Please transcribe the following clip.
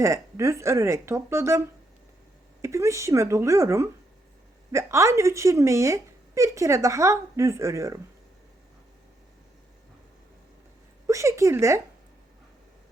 Düz örerek topladım. İpimi şişime doluyorum ve aynı 3 ilmeği bir kere daha düz örüyorum. Bu şekilde.